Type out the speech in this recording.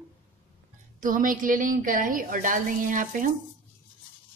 तो हम एक ले लेंगे कढ़ाई और डाल देंगे यहाँ पे हम।